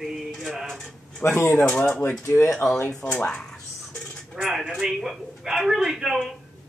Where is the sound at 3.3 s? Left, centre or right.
Centre.